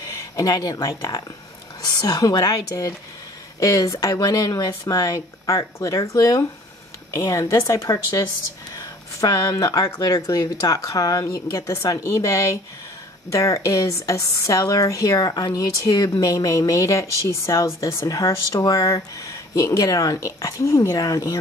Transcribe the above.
And I didn't like that. So what I did is I went in with my art glitter glue, and this I purchased from the artglitterglue.com. You can get this on eBay. There is a seller here on YouTube, May May Made It. She sells this in her store. You can get it on, I think you can get it on